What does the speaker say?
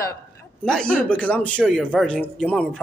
Not you, because I'm sure you're a virgin. Your mama